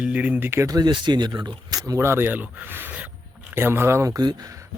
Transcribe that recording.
LED indicator just change ചെയ്തിട്ടുണ്ടോ, നമുക്കിവിടെ അറിയാമല്ലോ. യമഹ നമുക്ക്.